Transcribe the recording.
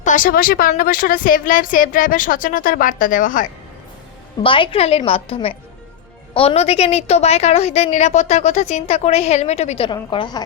পাশাপাশি পাণ্ডবেশ্বরে save life save ড্রাইভের সচেতনতার বার্তা দেওয়া হয় বাইক র্যালির মাধ্যমে। অন্যদিকে নিত্য বাইক আরোহীদের নিরাপত্তার কথা চিন্তা করে হেলমেটও বিতরণ করা হয়।